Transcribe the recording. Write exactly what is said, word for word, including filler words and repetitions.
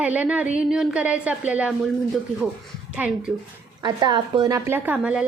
राहिलं ना, रियुनियन करायचं आपल्याला. अमोल म्हणतो की हो, thank you, आता आपण आपल्या कामाला.